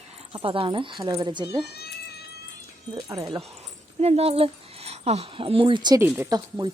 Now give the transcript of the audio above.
അപ്പോൾ അതാണ് aloe vera gel. ഇത് അറിയാലോ. പിന്നെ എന്താ ഉള്ളത്? മുൾച്ചെടി ഉണ്ട് കേട്ടോ.